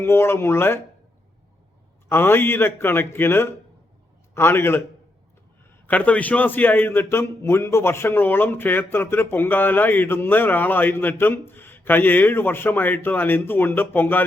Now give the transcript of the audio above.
ോളമുള്ള ആയിരക്കണക്കിന് ആളുകൾ കടുത്ത വിശ്വാസിയായിരുന്നിട്ടും മുൻപ് വർഷങ്ങളോളം ക്ഷേത്രത്തിന് പൊങ്കാല ഇടുന്ന ഒരാളായിരുന്നിട്ടും കഴിഞ്ഞ 7 വർഷമായിട്ട് താൻ എന്തുകൊണ്ട് പൊങ്കാല